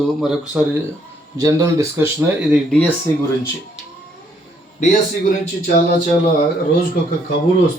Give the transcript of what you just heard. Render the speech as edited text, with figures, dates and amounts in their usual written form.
మరొకసారి general discussion. ఇది DSC గురించి. డిఎస్సి గురించి చాలా చాలా రోజుకొక కబురు.